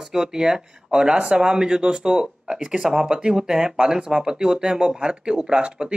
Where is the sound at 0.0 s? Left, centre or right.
Centre.